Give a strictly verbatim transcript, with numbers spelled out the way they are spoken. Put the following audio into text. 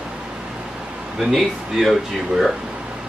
Beneath the ogee weir.